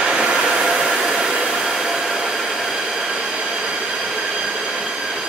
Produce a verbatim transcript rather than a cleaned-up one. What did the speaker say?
(no speech)